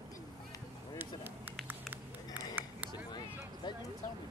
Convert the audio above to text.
Where is it at? I bet you would tell me.